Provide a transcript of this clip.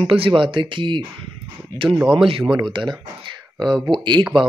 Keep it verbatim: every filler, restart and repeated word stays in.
Simple सी बात है कि जो नॉर्मल ह्यूमन होता है ना, वो एक बार।